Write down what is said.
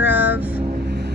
Of.